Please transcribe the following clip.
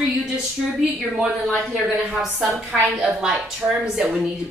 You distribute, you're more than likely are going to have some kind of like terms that would need to